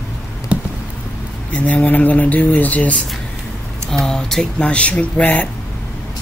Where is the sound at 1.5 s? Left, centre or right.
Left.